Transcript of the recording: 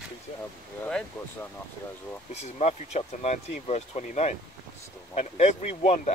Yeah, I've got something after that as well. This is Matthew chapter 19, verse 29. And every one that